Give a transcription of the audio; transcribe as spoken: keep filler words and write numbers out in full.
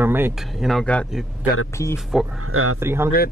Make, you know, got you got a P four uh, three hundred.